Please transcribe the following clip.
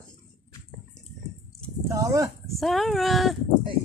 Sarah. Sarah. Hey.